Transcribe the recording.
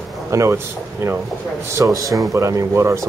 I know it's so soon, but I mean, what are some